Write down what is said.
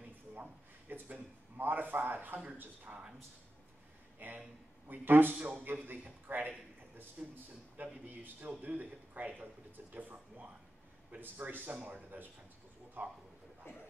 Form. It's been modified hundreds of times, and we do still give the Hippocratic, the students in WVU still do the Hippocratic Oath, but it's a different one. But it's very similar to those principles. We'll talk a little bit about that.